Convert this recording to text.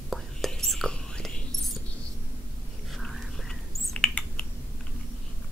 Quantas cores e formas.